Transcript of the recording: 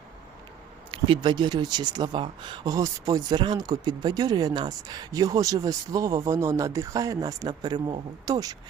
Підбадьорюючі слова. Господь зранку підбадьорює нас, Його живе слово, воно надихає нас на перемогу. Тож,